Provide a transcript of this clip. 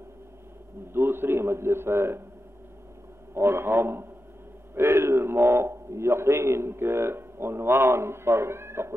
दूसरी मजलिस है और हम इल्म यकीन के उन्वान पर।